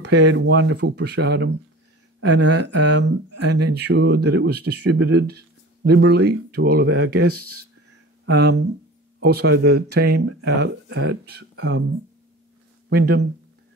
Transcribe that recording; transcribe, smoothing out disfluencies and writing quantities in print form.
Prepared wonderful prasadam and ensured that it was distributed liberally to all of our guests. Also the team out at Wyndham.